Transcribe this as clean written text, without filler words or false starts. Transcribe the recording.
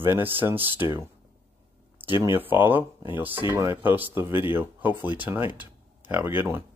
Venison stew. Give me a follow and you'll see when I post the video, hopefully tonight. Have a good one.